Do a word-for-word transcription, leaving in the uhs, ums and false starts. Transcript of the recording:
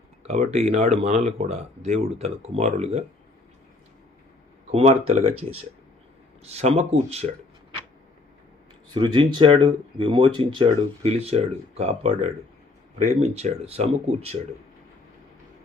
కాబట్టి ఈనాడు మనల్ని కూడా దేవుడు తన కుమారులుగా, కుమార్తెలుగా చేశాడు, సమకూర్చాడు, సృజించాడు, విమోచించాడు, పిలిచాడు, కాపాడాడు, ప్రేమించాడు, సమకూర్చాడు.